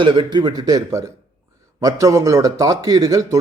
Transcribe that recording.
வெற்றி பெற்றுட்டே இருப்பார். மற்றவங்களோட தாக்கீடுகள்.